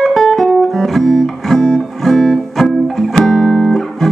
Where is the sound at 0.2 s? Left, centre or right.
Centre.